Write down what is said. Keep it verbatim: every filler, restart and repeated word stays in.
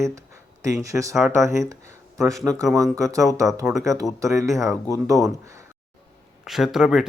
तीनशे साठ आहेत. प्रश्न क्रमांक चौथा, थोडक्यात उत्तरे लिहा, गुण दोन. क्षेत्र भेट.